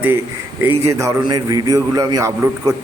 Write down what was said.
এই যে ধরনের ভিডিওগুলো আমি আপলোড করছি।